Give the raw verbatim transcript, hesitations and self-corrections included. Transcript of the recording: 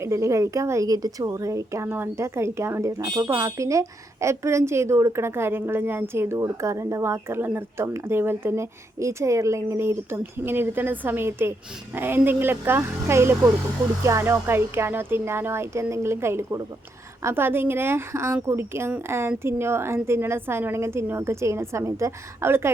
ഇഡലി കഴിക്കാം, വൈകിട്ട് ചോറ് കഴിക്കാമെന്ന് പറഞ്ഞിട്ട് കഴിക്കാൻ വേണ്ടിയിരുന്നു. അപ്പോൾ പാപ്പിനെ എപ്പോഴും ചെയ്തു കൊടുക്കണ കാര്യങ്ങൾ ഞാൻ ചെയ്തു കൊടുക്കാറുണ്ട്. വാക്കറിൽ നൃത്തം, അതേപോലെ തന്നെ ഈ ചെയറിൽ ഇങ്ങനെ ഇരുത്തും. ഇങ്ങനെ ഇരുത്തുന്ന സമയത്തെ എന്തെങ്കിലുമൊക്കെ കയ്യിൽ കൊടുക്കും, കുടിക്കാനോ കഴിക്കാനോ തിന്നാനോ ആയിട്ട് എന്തെങ്കിലും കയ്യിൽ കൊടുക്കും. അപ്പോൾ അതിങ്ങനെ കുടിക്കാൻ തിന്നോ തിന്നണ സാധനമാണെങ്കിൽ തിന്നുകയൊക്കെ ചെയ്യുന്ന സമയത്ത് അവൾ.